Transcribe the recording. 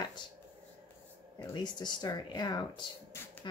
At least to start out.